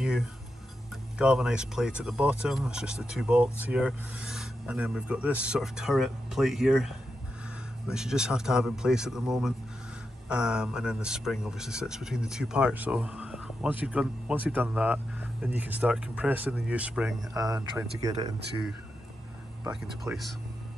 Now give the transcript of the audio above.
New galvanized plate at the bottom, it's just the two bolts here, and then we've got this sort of turret plate here, which you just have to have in place at the moment, and then the spring obviously sits between the two parts. So once you've done that, then you can start compressing the new spring and trying to get it back into place.